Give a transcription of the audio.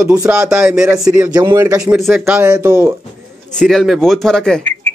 दूसरा आता है। मेरा सीरियल जम्मू एंड कश्मीर से का है, तो सीरियल में बहुत फर्क है।